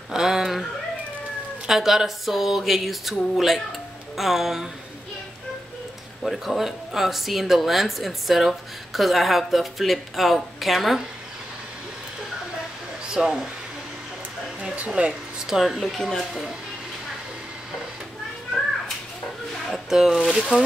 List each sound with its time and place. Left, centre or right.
0.1 s speech: centre
1.7 s speech: centre
6.2 s speech: centre
13.1 s speech: centre
15.0 s speech: right
15.4 s speech: centre
19.7 s speech: centre